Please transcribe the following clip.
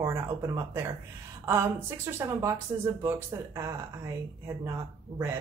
And I open them up there. 6 or 7 boxes of books that I had not read.